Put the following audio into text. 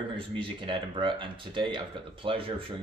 Music in Edinburgh, and today I've got the pleasure of showing